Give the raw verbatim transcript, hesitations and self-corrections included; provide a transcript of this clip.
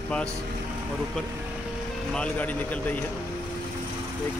पास और ऊपर मालगाड़ी निकल रही है। एक।